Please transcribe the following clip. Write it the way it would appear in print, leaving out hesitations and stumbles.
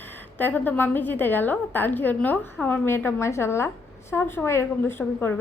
তো এখন তো মাম্মি জিতে গেল, তার জন্য আমার মেয়েটা মাশাআল্লাহ সব সময় এরকম দুষ্টুমি করবে।